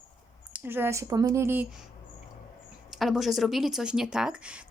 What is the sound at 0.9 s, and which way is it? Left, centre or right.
Speech, right.